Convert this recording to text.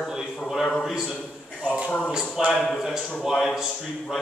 For whatever reason, Fern was platted with extra wide street right.